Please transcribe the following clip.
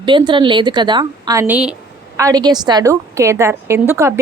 అభ్యంతరం లేదు కదా అని అడిగేస్తాడు కేదార్. ఎందుకు?